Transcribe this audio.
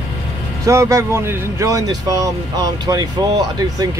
So I hope everyone is enjoying this Farm Arm 24. I do think